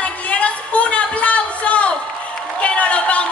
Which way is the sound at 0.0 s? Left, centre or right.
Left.